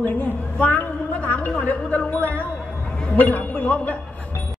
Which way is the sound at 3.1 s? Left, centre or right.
Left.